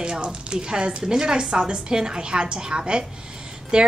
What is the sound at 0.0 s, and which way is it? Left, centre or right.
A woman's voice, right.